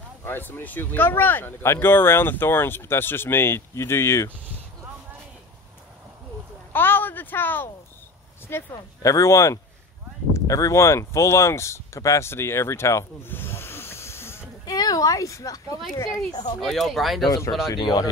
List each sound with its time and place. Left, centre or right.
0.2 s speech: left
6.7 s a sound: left
8.5 s speech: left
9.0 s speech: left
14.7 s a sound: left
16.3 s speech: left
16.6 s speech: centre
17.7 s speech: left